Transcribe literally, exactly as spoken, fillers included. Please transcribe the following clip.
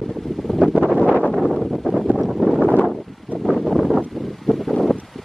(no speech)